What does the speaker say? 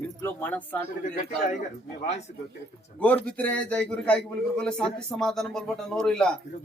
ఇంట్లో మనశ్శాంతి ఉండేది కాదు. గట్టిగా అయ్యగారు, మీ వాయిస్ గట్టిగా పెంచాలి. ଘର ଭିତରେ ଯାଇକରି କାଇକି ବୋଲିକରି କହିଲେ ଶାନ୍ତି ସମାଧାନ ବୋଲବାଟା ନ ରହିଲା।